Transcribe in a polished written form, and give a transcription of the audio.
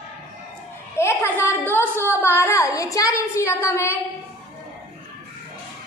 1212, ये 4 इंची रकम है।